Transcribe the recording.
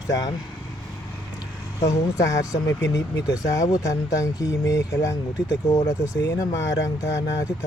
Bāhuṃ sahassamabhinimmitasāvudhantaṃ, grīmekhalaṃ uditaghorasasenamāraṃ, dānādidhammavidhinā